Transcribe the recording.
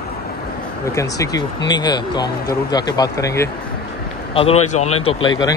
Vacancy की opening है तो हम ज़रूर जाके बात करेंगे, अदरवाइज़ ऑनलाइन तो अप्लाई करेंगे।